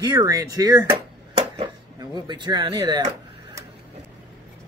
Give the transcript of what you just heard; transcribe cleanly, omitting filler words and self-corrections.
Gear wrench here, and we'll be trying it out.